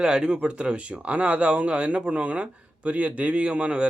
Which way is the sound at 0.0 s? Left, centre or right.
Centre.